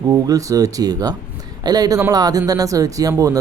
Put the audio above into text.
Google search ചെയ്യുക. അതിലായിട്ട് നമ്മൾ ആദ്യം തന്നെ സെർച്ച് ചെയ്യാൻ പോകുന്നത്